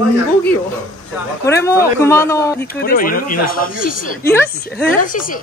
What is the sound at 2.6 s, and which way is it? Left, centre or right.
A woman's voice, left.